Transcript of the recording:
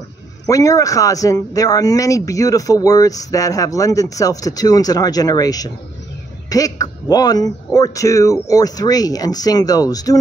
When you're a Chazzan, there are many beautiful words that have lent itself to tunes in our generation. Pick one or two or three and sing those. Do